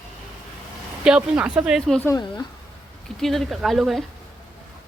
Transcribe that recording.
तेव्हापासून असाच वेळेस मोसम आहे ना, किती जरी कालोख आहे.